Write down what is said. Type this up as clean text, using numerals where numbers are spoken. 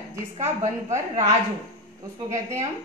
जिसका वन पर राज हो, तो उसको कहते हैं हम।